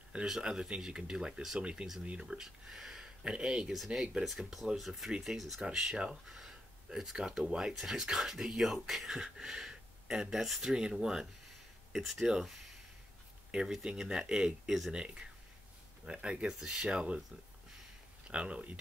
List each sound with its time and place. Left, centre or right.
0.3 s speech: centre
1.6 s speech: right
3.7 s speech: centre
4.0 s speech: centre
16.5 s speech: centre
18.3 s speech: right